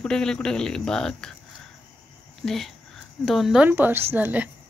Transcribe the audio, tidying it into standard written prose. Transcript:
कुठे गेली, कुठे गेली बघ. दोन दोन पर्स झाले.